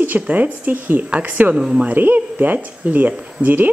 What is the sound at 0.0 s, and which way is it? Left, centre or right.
Speech, right.